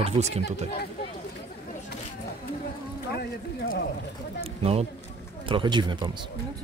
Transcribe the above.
Wózkiem tutaj. No, trochę dziwny pomysł.